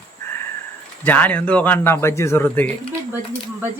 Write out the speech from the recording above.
Johnny வந்து உக்காந்துட்டான் பஜ்ஜி சுடுறதுக்கு. பஜ்ஜி.